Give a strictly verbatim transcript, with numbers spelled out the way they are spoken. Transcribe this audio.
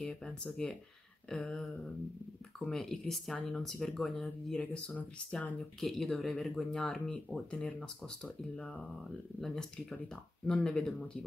Penso che eh, come i cristiani non si vergognano di dire che sono cristiani, perché io dovrei vergognarmi o tenere nascosto il, la mia spiritualità. Non ne vedo il motivo.